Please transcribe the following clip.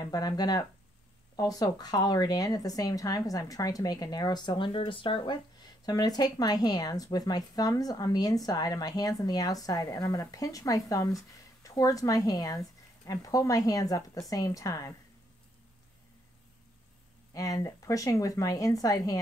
But I'm going to also collar it in at the same time because I'm trying to make a narrow cylinder to start with. So I'm going to take my hands with my thumbs on the inside and my hands on the outside, and I'm going to pinch my thumbs towards my hands and pull my hands up at the same time. And pushing with my inside hand.